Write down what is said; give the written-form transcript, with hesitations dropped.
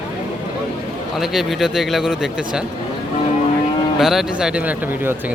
অনেকে ভিডিওতে এগুলা গরু দেখতে চান, ভ্যারাইটিস আইটেমের একটা ভিডিও হচ্ছে।